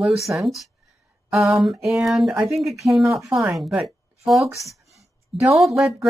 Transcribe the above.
And I think it came out fine. But folks, don't let